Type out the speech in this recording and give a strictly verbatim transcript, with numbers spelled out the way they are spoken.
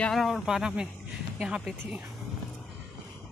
ग्यारह और बारह में यहाँ पे थी।